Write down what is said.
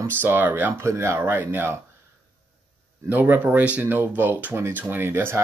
I'm sorry. I'm putting it out right now. No reparation, no vote 2020. That's how.